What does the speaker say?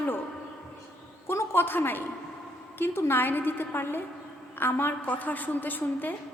কোনো কথা নাই, কিন্তু না এনে দিতে পারলে আমার কথা শুনতে শুনতে।